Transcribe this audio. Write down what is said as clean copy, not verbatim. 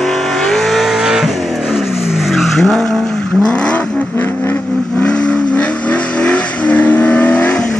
(no speech)